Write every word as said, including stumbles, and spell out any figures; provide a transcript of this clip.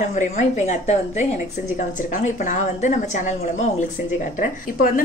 பாரம்பரியமாக இப்போ எங்கள் அத்தை வந்து எனக்கு செஞ்சு காமிச்சிருக்காங்க. இப்போ நான் வந்து நம்ம சேனல் மூலமாக உங்களுக்கு செஞ்சு காட்டுறேன். இப்போ வந்து.